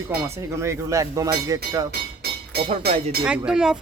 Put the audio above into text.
কম আছে, এগুলো একদম আজকে একটা অফার প্রাইজে দিয়ে দিব। একদম।